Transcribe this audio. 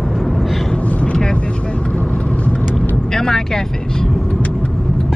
Catfish, babe? Am I a catfish?